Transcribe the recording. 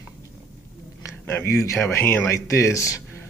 Now, if you have a hand like this,